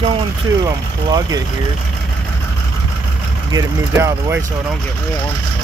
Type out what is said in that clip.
Going to unplug it here, get it moved out of the way so it don't get warm.